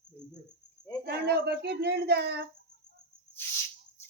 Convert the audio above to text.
ఏమండి, ఒక బకెట్ నీళ్ళు.